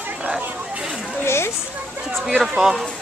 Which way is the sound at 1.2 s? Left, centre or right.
Left.